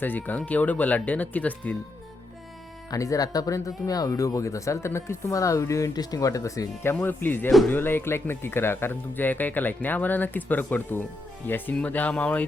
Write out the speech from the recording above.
कंक एवढे बलाढ्य नक्कीच असतील. आणि जर आतापर्यंत तुम्ही हा व्हिडिओ बघत असाल तर नक्कीच तुम्हाला हा व्हिडिओ इंटरेस्टिंग वाटत असेल. त्यामुळे प्लीज या व्हिडिओला एक लाईक नक्की करा, कारण तुमच्या एका एका लाईकने आम्हाला नक्कीच फरक पडतो. या सीनमध्ये हा मावळा.